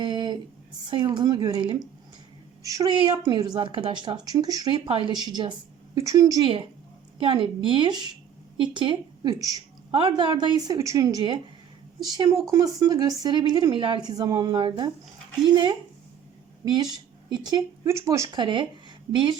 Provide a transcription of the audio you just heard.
Sayıldığını görelim. Şuraya yapmıyoruz arkadaşlar. Çünkü şurayı paylaşacağız. Üçüncüye, yani 1, 2, 3. Arda arda ise üçüncüye. Şema okumasını da gösterebilirim ileriki zamanlarda. Yine 1, 2, 3 boş kare. 1,